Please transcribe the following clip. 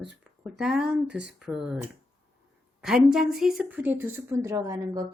설탕 2스푼, 간장 3스푼에 2스푼 들어가는 거.